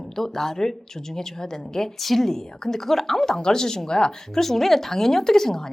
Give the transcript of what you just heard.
도 나를 존중해줘야 되는 게 진리예요. 근데 그걸 아무도 안 가르쳐 준 거야. 그래서 우리는 당연히 어떻게 생각하냐.